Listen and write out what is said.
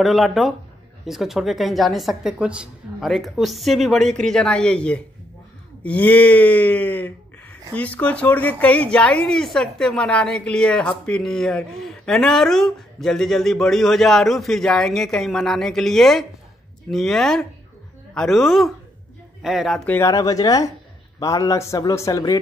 बड़ो लाडो, इसको छोड़ के कहीं जा नहीं सकते कुछ। और एक उससे भी बड़ी एक रीजन आई है, ये इसको छोड़ के कहीं जा ही नहीं सकते मनाने के लिए happy new year, है ना आरू? जल्दी जल्दी बड़ी हो जा आरू, फिर जाएंगे कहीं मनाने के लिए न्यू ईयर। आरू, रात को 11 बज रहा है, बाहर लोग सब लोग सेलिब्रेट।